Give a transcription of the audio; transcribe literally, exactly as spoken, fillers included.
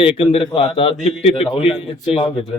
एकंदरीत पाहता फिफ्टी राहुल गांधींचं नाव घेतलं.